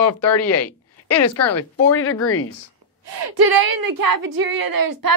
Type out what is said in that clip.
Of 38. It is currently 40 degrees. Today in the cafeteria, there's